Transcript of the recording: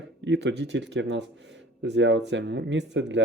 І тоді тільки в нас з'явиться місце для.